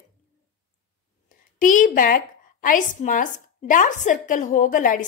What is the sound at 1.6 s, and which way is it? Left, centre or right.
A woman's voice, left.